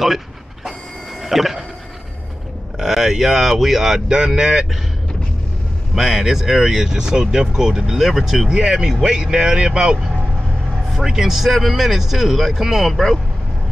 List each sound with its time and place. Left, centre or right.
1.2 s a sound: centre
2.8 s speech: centre
5.9 s speech: centre